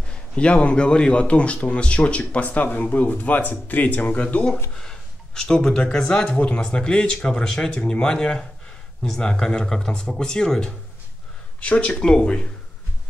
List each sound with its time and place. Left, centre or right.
0.1 s a man's voice: left
4.7 s a sound: centre
5.8 s a man's voice: centre